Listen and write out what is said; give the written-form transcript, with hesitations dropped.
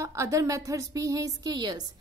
Other methods भी हैं इसके, यस।